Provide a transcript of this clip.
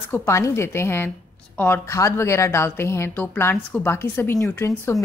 को पानी देते हैं और खाद वगैरह डालते हैं तो प्लांट्स को बाकी सभी न्यूट्रिएंट्स तो।